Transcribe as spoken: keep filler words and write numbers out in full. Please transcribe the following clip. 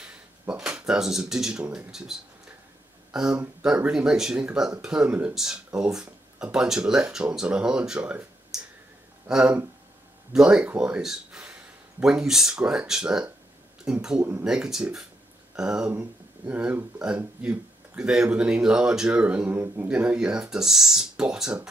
well, thousands of digital negatives. Um, that really makes you think about the permanence of a bunch of electrons on a hard drive. Um, likewise, when you scratch that important negative, um, you know, and you there with an enlarger and, you know, you have to spot a